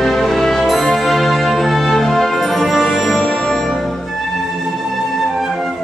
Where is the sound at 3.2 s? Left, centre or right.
Centre.